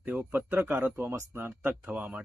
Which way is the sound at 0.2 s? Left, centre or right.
Right.